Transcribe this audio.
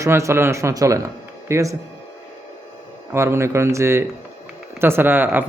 সময় চলে, অনেক সময় চলে না, ঠিক আছে। আবার মনে করেন যে তাছাড়া।